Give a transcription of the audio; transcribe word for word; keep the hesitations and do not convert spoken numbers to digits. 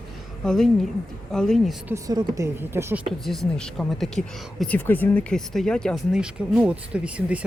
Але ні, але ні, сто сорок дев'ять. А що ж тут зі знижками? Такі оці вказівники стоять, а знижки, ну от сто вісімдесят.